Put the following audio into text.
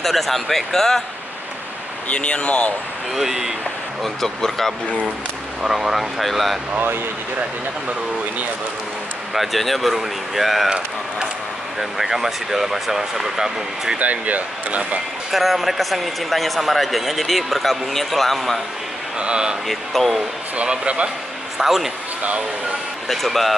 Kita udah sampai ke Union Mall. Yoi. Untuk berkabung orang-orang Thailand. Oh iya, jadi rajanya kan baru ini ya, baru. Rajanya baru meninggal. Dan mereka masih dalam masa-masa berkabung. Ceritain Gel, kenapa? Karena mereka saking cintanya sama rajanya, jadi berkabungnya tuh lama. Gitu. Selama berapa? Setahun ya? Setahun. Kita coba.